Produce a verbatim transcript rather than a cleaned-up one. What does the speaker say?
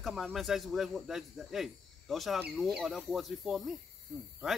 Commandments, that's, that, that, that, hey, thou shalt have no other gods before me. Hmm. Right?